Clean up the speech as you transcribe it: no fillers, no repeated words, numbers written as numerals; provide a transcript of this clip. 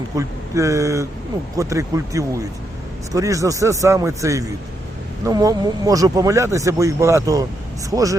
Ну, котрий культивують. Скоріш за все, саме цей вид. Ну, можу помилятися, бо їх багато схожих.